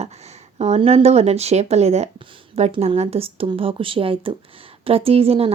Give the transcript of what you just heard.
ಒಂದೊಂದು ಒಂದೊಂದು ಶೇಪಲ್ಲಿದೆ. ಬಟ್ ನನಗಂತೂ ತುಂಬ ಖುಷಿ ಆಯಿತು. ಪ್ರತಿದಿನ.